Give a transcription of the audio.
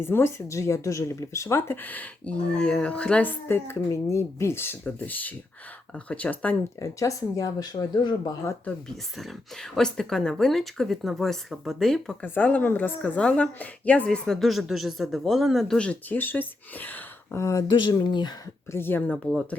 Візьмуся, адже я дуже люблю вишивати, і хрестик мені більше до душі. Хоча останнім часом я вишиваю дуже багато бісером. Ось така новиночка від Нової Слободи. Показала вам, розказала. Я, звісно, дуже-дуже задоволена, дуже тішусь. Дуже мені приємно було.